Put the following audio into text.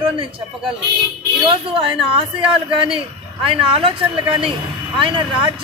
నేను చెప్పగలను. ఈరోజు ఆయన ఆశయాలు కానీ, ఆయన ఆలోచనలు కానీ, ఆయన రాజ్య